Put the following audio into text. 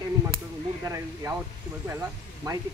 ಟೈಮಿಗೆ ಮಾಡಿಸ್ಬೇಕು, ಮೂರು ಥರ ಯಾವ ಬೇಕು ಎಲ್ಲ ಮಾಹಿತಿ.